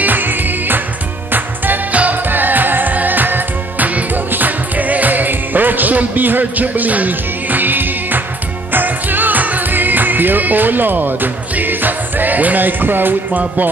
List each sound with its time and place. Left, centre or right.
0.0 s music: right